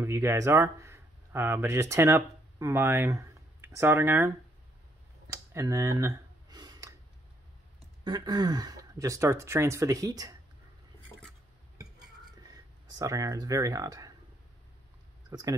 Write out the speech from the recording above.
Of you guys are. But I just tin up my soldering iron and then just start to transfer the heat. Soldering iron is very hot. So it's going to